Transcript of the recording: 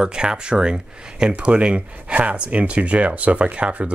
Capturing and putting hats into jail. So if I captured the